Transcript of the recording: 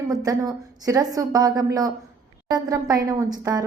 ముద్దను శిరస్సు భాగంలో రంధ్రం పైన ఉంచుతారు.